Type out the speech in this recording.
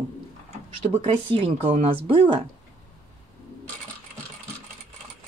Чтобы красивенько у нас было.